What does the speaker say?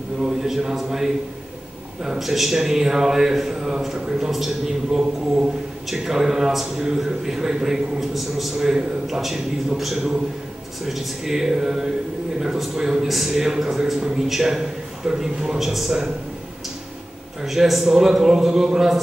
Bylo vidět, že nás mají přečtený, hráli v takovém tom středním bloku, čekali na nás, chodili do rychlých breaků, my jsme se museli tlačit víc dopředu, to se vždycky, jednak to stojí hodně sil, kazili jsme míče v prvním poločase. Takže z tohohle pohledu to bylo pro nás.